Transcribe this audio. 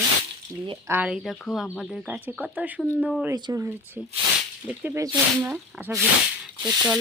দিয়ে আর এই দেখো আমাদের গাছে কত সুন্দর এঁচোড় হয়েছে, দেখতে পেয়েছো তোমরা আশা করি। তো চলো।